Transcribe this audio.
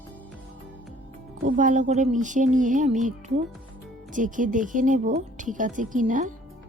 খুব ভালো করে মিশিয়ে নিয়ে আমি একটু চেখে দেখে নেব ঠিক আছে কি না।